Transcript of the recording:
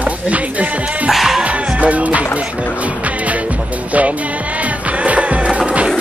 Businessman, businessman, here they fucking come.